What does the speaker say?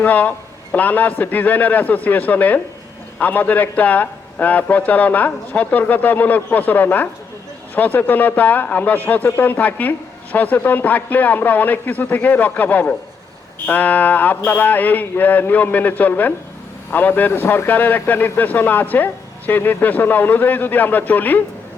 প্লানার্স designer অ্যাসোসিয়েশনের আমাদের একটা প্রচারণা, সতর্কতামূলক প্রচারণা, সচেতনতা। আমরা সচেতন থাকি, সচেতন থাকলে আমরা অনেক কিছু থেকে রক্ষা পাবো। আপনারা এই নিয়ম মেনে চলবেন। আমাদের সরকারের একটা নির্দেশনা আছে, সেই নির্দেশনা অনুযায়ী যদি আমরা চলি।